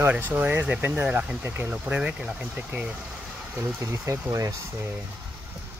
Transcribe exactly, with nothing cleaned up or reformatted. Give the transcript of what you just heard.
Eso es, depende de la gente que lo pruebe, que la gente que, que lo utilice, pues eh,